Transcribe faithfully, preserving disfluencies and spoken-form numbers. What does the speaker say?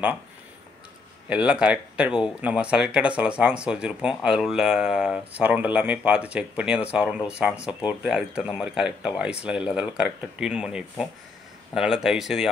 எல்லாம் கரெக்டாக நம்ம செலக்டடாக சில சாங்ஸ் வச்சுருப்போம். அதில் உள்ள சரௌண்ட் எல்லாமே பார்த்து செக் பண்ணி அந்த சரௌண்டு சாங்ஸை போட்டு அதுக்கு தகுந்த மாதிரி கரெக்டாக வாய்ஸ்லாம் இல்லாதளவு கரெக்டாக டியூன் பண்ணி வைப்போம். அதனால் தயவுசெய்து.